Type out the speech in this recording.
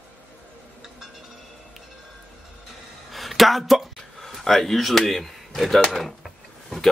God fuck! Alright, usually it doesn't go.